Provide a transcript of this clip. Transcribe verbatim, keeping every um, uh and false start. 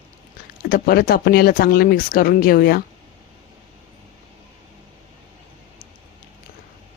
आता परत आपण याला चांगलं मिक्स करून घेऊया.